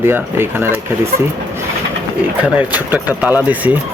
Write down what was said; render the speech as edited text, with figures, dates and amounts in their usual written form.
দিয়া এইখানে রেখে দিছি। এইখানে ছোট্ট একটা তালা দিছি।